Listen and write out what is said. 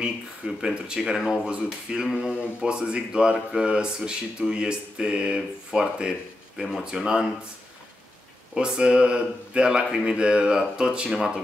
Nimic pentru cei care nu au văzut filmul, pot să zic doar că sfârșitul este foarte emoționant. O să dea lacrimile la tot cinematograful.